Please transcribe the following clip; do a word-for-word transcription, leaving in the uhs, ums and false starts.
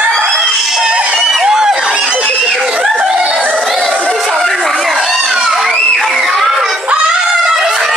इतनी शाउटिंग हो रही है।